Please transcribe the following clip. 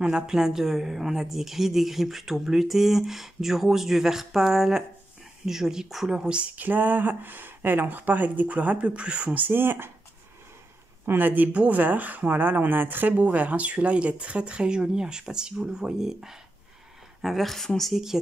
On a des gris plutôt bleutés, du rose, du vert pâle, une jolie couleur aussi claire. Et là, on repart avec des couleurs un peu plus foncées. On a des beaux verts. Voilà, là, on a un très beau vert. Hein. Celui-là, il est très, très joli. Je ne sais pas si vous le voyez. Un vert foncé qui est